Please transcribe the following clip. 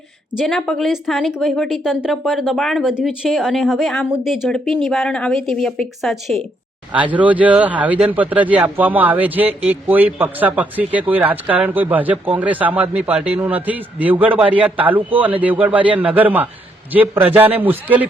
જેના પગલે સ્થાનિક વહીવટીતંત્ર પર દબાણ વધ્યું છે અને હવે આ મુદ્દે ઝડપી નિવારણ આવે તેવી અપેક્ષા છે. આજરોજ આવેદનપત્ર જે આપવામાં આવે છે એ કોઈ પક્ષાપક્ષી કે કોઈ રાજકારણ, કોઈ ભાજપ, કોંગ્રેસ, આમ આદમી પાર્ટીનું નથી. દેવગઢ બારિયા તાલુકો અને દેવગઢ બારિયા નગરમાં જે પ્રજાને મુશ્કેલી